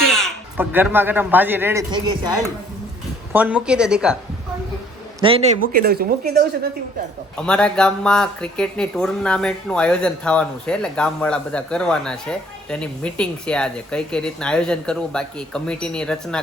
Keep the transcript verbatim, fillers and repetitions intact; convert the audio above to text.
પણ ગરમા ગરમ ભાજી રેડી થઈ ગઈ છે. હાલ ફોન મૂકી દે દીકા. નહીં નહીં, મૂકી દઉં છું, મૂકી દઉં છું, નથી ઉતારતો. અમારા ગામમાં ક્રિકેટની ટુર્નામેન્ટનું આયોજન થવાનું છે, એટલે ગામવાળા બધા કરવાના છે, તેની મીટિંગ છે આજે, કઈ કઈ રીતના આયોજન કરવું, બાકી કમિટીની રચના.